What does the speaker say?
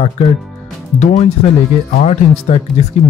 Socket 2 inch से लेके 8 inch तक, जिसकी।